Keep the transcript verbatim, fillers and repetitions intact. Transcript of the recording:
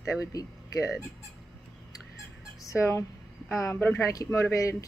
That would be good. So, um, but I'm trying to keep motivated.